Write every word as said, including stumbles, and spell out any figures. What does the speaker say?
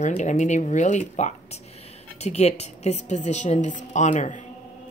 Earned it. I mean, they really fought to get this position and this honor.